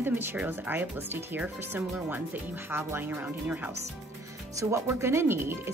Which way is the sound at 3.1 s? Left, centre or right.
Right.